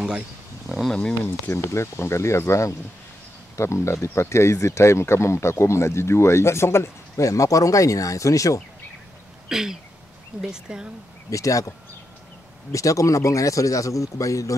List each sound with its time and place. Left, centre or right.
0.8 s speech: centre
1.5 s speech: left
9.5 s speech: centre
11.2 s speech: left
12.7 s speech: left